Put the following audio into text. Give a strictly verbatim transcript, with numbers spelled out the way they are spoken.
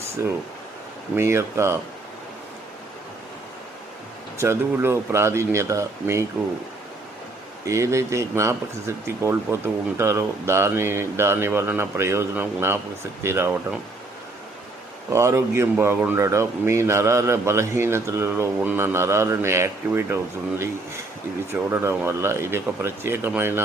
మీ యొక్క చదువులో ప్రావీణ్యత, మీకు ఏదైతే జ్ఞాపక శక్తి కోల్పోతూ ఉంటారో దాని దాని వలన ప్రయోజనం, జ్ఞాపక శక్తి రావటం, ఆరోగ్యం బాగుండడం, మీ నరాల బలహీనతలలో ఉన్న నరాలను యాక్టివేట్ అవుతుంది ఇది చూడడం వల్ల. ఇది ఒక ప్రత్యేకమైన.